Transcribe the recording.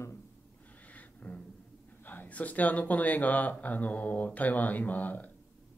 はい、そしてこの映画、台湾今。